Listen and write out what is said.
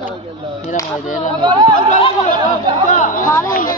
এরম হয়েছে, এরম হয়েছে।